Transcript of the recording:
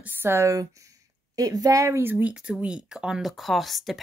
So it varies week to week on the cost,